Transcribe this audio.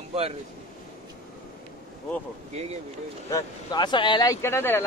हो हो. घे घे व्हिडिओ. असं याला इकडे धरायला.